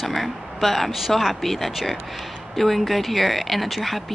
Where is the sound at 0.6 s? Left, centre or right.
Centre.